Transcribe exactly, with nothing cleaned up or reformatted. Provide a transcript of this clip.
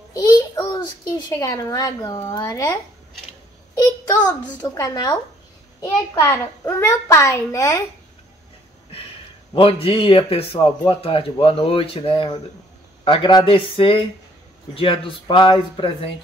E os que chegaram agora. E todos do canal. E é claro, o meu pai, né? Bom dia, pessoal. Boa tarde, boa noite, né? Agradecer o Dia dos Pais, o presente.